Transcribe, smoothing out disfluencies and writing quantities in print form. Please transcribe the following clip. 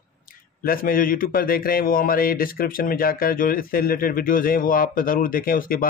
Plus में जो YouTube पर देख रहे हैं वो हमारे डिस्क्रिप्शन में जाकर जो इससे रिलेटेड वीडियोज़ हैं वो आप ज़रूर देखें। उसके बाद।